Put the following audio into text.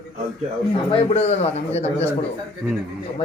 ಸಮಯ ಬಿಡೋದಲ್ವಾ ನಮಗೆ, ನಮ್ಗೆ ಕೊಡು.